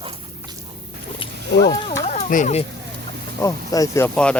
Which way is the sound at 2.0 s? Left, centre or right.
Left.